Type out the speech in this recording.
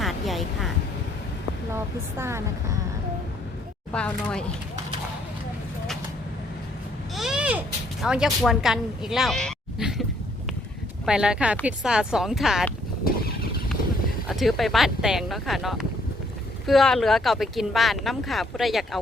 าดใหญ่ค่ะ รอพิซซ่านะคะ บ่าวหน่อย เอาอย่ากวนกันอีกแล้ว ไปแล้วค่ะ พิซซ่าสองถาด เอาถือไปบ้านแตงเนาะค่ะเนาะ เพื่อเหลือก็เอาไปกินบ้านน้ำค่ะผู้ใดอยากเอา